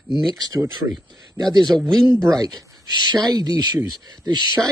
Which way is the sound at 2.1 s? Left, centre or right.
Right.